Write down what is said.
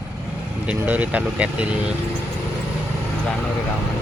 दिंडोरी तालुक्यातील जानोरी गाव.